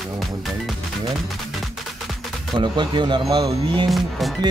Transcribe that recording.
Damos vuelta ahí, no sé si se ven. Con lo cual queda un armado bien completo.